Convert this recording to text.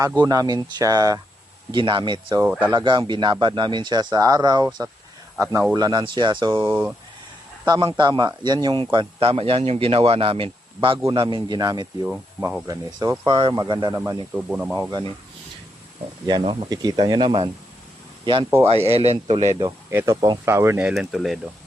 Bago namin siya ginamit. So talagang binabad namin siya sa araw at naulanan siya. So tamang-tama, yan yung tama, yan yung ginawa namin bago namin ginamit yung mahogany. So far, maganda naman yung tubo ng mahogany. Yan oh, makikita nyo naman. Yan po ay Ellen Toledo. Ito po ang flower ni Ellen Toledo.